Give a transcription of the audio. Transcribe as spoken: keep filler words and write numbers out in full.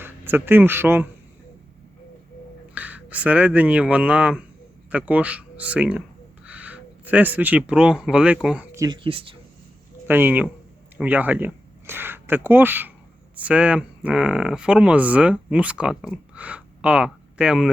Це тим, що всередині вона також синя. Це свідчить про велику кількість танінів в ягоді. Також це форма з мускатом, а темне.